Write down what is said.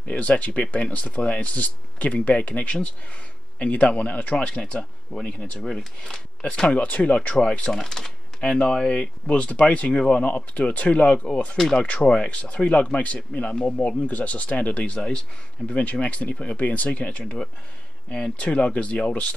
It was actually a bit bent and stuff like that. It's just giving bad connections, and you don't want that on a Triax connector, or any connector really. It's currently got a 2-lug Triax on it, and I was debating whether or not to do a 2-lug or a 3-lug Triax. A 3-lug makes it, you know, more modern because that's a standard these days, and prevents you from accidentally putting a B and C connector into it. And 2-lug is the older